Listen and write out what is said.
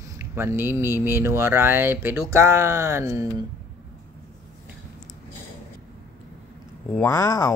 วันนี้มีเมนูอะไรไปดูกัน ว้าว